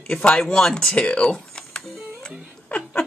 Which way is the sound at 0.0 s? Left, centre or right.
Centre.